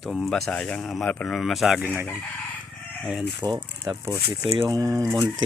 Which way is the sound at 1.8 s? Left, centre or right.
Right.